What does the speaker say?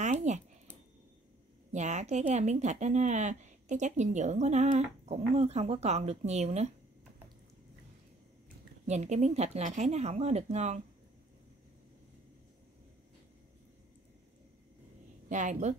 Nha. Dạ, cái miếng thịt đó nó, cái chất dinh dưỡng của nó cũng không có còn được nhiều nữa. Nhìn cái miếng thịt là thấy nó không có được ngon. Rồi bước.